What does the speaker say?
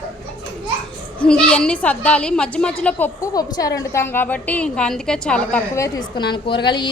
ఇంక ఇవన్నీ సర్దాలి. మధ్య మధ్యలో పప్పుచారు వండుతాం కాబట్టి ఇంకా అందుకే చాలా తక్కువే తీసుకున్నాను కూరగాయలు.